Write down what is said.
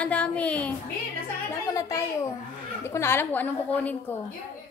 Ang dami. Alam mo na tayo. Hindi ko na alam kung anong kukunin ko.